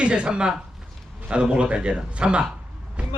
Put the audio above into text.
이제 3만. 나도 모르겠다 이제는. 3만.